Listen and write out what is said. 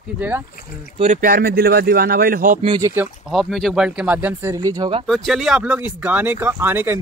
कीजिएगा। तोरे प्यार में दिलवा दीवाना भइल hope music world के माध्यम से रिलीज होगा। तो चलिए आप लोग इस गाने का आने का।